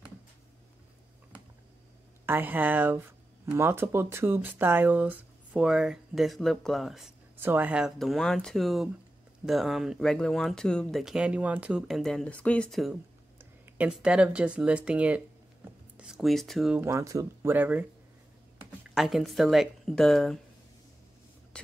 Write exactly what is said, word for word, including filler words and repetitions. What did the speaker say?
I have multiple tube styles for this lip gloss. So I have the wand tube, the um, regular wand tube, the candy wand tube, and then the squeeze tube. Instead of just listing it, squeeze tube, wand tube, whatever, I can select the